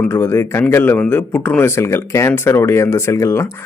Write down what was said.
தோன்றுவது, கண்களில் வந்து புற்றுநோய் செல்கள், கேன்சருடைய அந்த செல்கள்லாம்.